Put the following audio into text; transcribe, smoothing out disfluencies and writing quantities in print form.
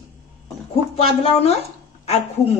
খুব পাতলাও নয় আর খুব।